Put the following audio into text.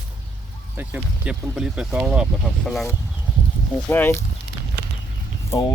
ได้เก็บผลผลิตไปสองรอบแล้วครับ ฝรั่งปลูกง่าย โต